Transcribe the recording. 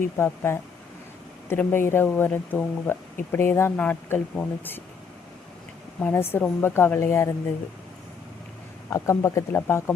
பார்ப்பேன். திரும்ப இரவு வரும் தூங்குவேன். இப்படியே தான் நாட்கள் போணுச்சு. மனசு ரொம்ப கவலையாக இருந்தது. அக்கம் பக்கத்தில் பார்க்க.